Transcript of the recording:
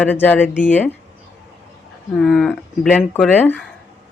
জারে দিয়ে ব্লেন্ড করে।